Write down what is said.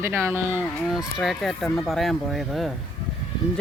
എന്തിനാണ് സ്ട്രേ കാറ്റ് എന്ന് പറയാൻ പോയത്?